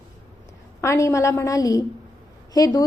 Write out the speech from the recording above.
आणि मला म्हणाली, हे दूध.